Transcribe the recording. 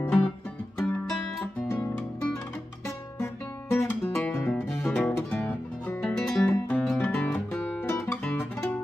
(no speech)